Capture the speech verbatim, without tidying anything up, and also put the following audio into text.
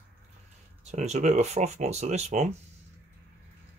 Turning into a bit of a froth monster, this one.